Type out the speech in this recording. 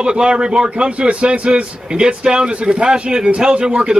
Public Library Board comes to its senses and gets down to some compassionate and intelligent work of the